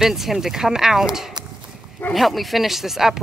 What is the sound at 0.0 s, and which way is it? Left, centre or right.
Speech, centre.